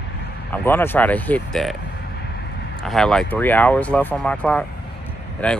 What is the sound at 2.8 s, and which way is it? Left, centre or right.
Speech, centre.